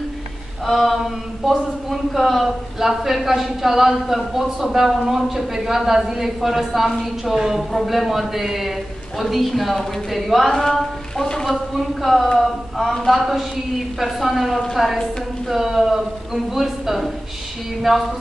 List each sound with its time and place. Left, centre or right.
0.7 s a man's voice: centre
11.5 s a man's voice: centre